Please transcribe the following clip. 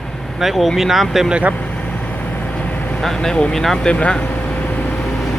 ในโอ่งมีน้ำเต็มเลยครับ ฮะในโอ่งมีน้ำเต็มเลยฮะ